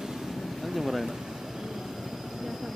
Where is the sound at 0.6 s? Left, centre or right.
Centre.